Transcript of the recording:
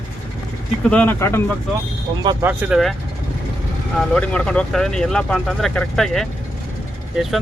ಚಿಕ್ಕದಾನ cotton box 9 box ಇದ್ದಾವೆ. Loading ಮಾಡ್ಕೊಂಡು ಹೋಗ್ತಾ ಇದ್ದೀನಿ. ಎಲ್ಲಪ್ಪ ಅಂತಂದರೆ ಕರೆಕ್ಟಾಗಿ ಯಶವಂತ.